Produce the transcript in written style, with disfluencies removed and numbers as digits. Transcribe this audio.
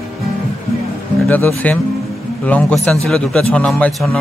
এটা তো same long question ছিল দুটো, 6 নম্বর 6।